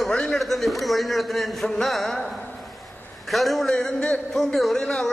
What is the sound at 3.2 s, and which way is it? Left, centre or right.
Speech, centre.